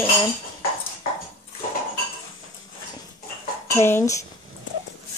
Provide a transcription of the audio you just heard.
Change.